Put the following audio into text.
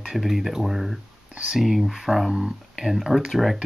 Activity that we're seeing from an Earth-directed.